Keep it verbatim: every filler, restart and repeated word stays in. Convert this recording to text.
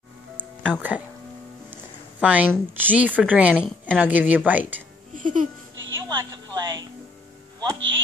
Okay. Fine. G for Granny, and I'll give you a bite. Do you want to play? What G?